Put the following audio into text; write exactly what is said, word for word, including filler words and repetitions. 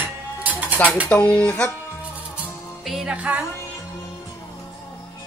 สั่งตรงครับ ปีละครั้ง